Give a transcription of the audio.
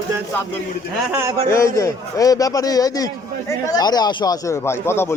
এই যে এই ব্যাপারী, এদিক। আরে আসো আসো রে ভাই, কথা বলি।